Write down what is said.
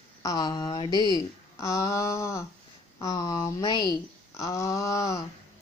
ஆடு ஆ, ஆமை ஆ.